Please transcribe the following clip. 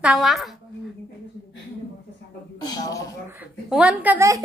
Tawa? One ka.